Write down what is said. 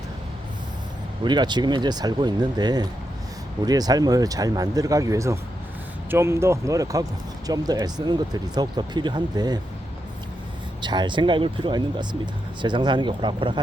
우리가 지금 현재 살고 있는데 우리의 삶을 잘 만들어가기 위해서 좀 더 노력하고 좀 더 애쓰는 것들이 더욱더 필요한데 잘 생각해 볼 필요가 있는 것 같습니다. 세상 사는 게 호락호락.